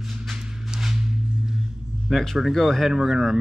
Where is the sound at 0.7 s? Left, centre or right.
Centre.